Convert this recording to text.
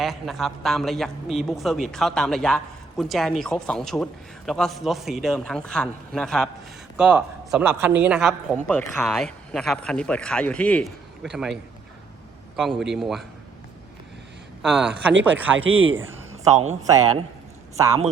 นะครับ ตามระยะมี book service เข้าตามระยะ กุญแจมีครบ 2 ชุด แล้วก็รถสีเดิมทั้งคันนะครับ ก็สำหรับคันนี้นะครับ ผมเปิดขายนะครับ คันนี้เปิดขายอยู่ที่เว้ยทำไม กล้องอยู่ดีมัว คันนี้เปิดขายที่ 230,000